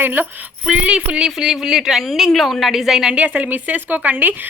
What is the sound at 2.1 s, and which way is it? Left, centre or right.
A woman's voice, centre.